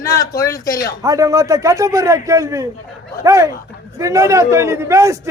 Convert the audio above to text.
என்ன தொழில் தெரியும்? அடங்கொத்த கட்டப்படுற கேள்வி. டேய், இது என்னடா தொழில்? இது வேஸ்ட்.